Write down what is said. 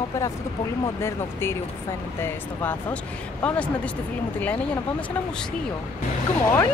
Όπερα, αυτό το πολύ μοντέρνο κτίριο που φαίνεται στο βάθος. Πάω να συναντήσω τη φίλη μου τη Λένα για να πάμε σε ένα μουσείο. Come on!